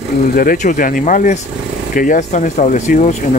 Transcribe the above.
Derechos de animales que ya están establecidos en el